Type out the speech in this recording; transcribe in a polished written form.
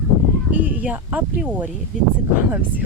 І я апріорі відсікала всіх.